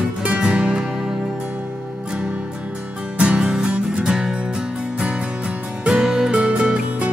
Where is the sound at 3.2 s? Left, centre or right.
Centre.